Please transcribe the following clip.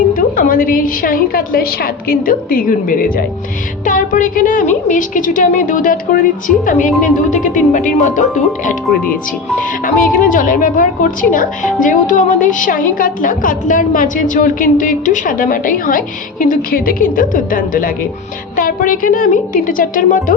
কিন্তু আমাদের এই শাহি কাতলার স্বাদ কিন্তু দ্বিগুণ বেড়ে যায়। তারপর এখানে আমি বেশ কিছুটা দুধ অ্যাড করে দিচ্ছি। আমি এখানে 2 থেকে 3 বাটির মতো দুধ অ্যাড করে দিয়েছি। আমি এখানে জলের ব্যবহার করছি না, যেহেতু আমাদের শাহি কাতলার মাছের ঝোল কিন্তু একটু সাদামাটাই হয়, কিন্তু খেতে কিন্তু দুর্দান্ত লাগে। তারপর এখানে আমি 3টে 4টের মতো